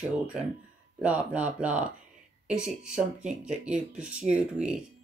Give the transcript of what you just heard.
Children, blah, blah, blah. Is it something that you pursued with?